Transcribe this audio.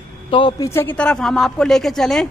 तो पीछे की तरफ हम आपको लेके चलें।